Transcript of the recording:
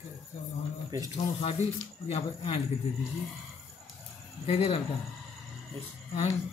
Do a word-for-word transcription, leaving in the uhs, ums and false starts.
Thomas Hardy, और यहाँ पर एंड कर दे दीजिए, दिखाई दे रहा है बेटा? एंड।